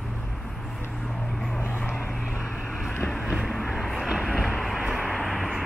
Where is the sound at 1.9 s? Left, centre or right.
Left.